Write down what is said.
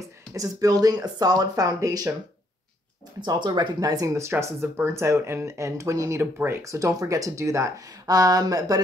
It's just building a solid foundation. It's also recognizing the stresses of burnt out and when you need a break. So don't forget to do that. But